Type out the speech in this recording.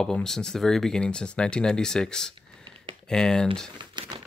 Album since the very beginning, since 1996, and